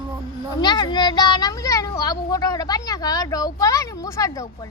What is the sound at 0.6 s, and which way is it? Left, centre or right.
A child's voice, centre.